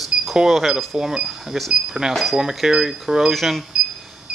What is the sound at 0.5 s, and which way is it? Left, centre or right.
Speech, centre.